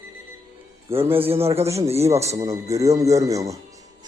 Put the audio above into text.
Görmez yan arkadaşım da iyi baksın buna. Görüyor mu görmüyor mu?